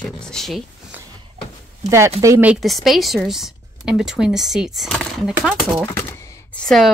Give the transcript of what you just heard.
It was a she. That they make the spacers in between the seats and the console. So.